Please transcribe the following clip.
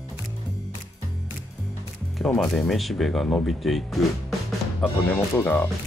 今日までめしべが伸びていく、あと根元が